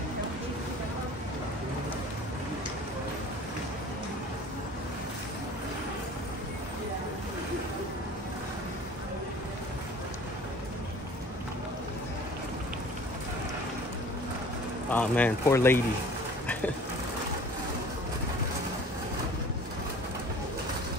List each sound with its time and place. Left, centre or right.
14.9 s speech: centre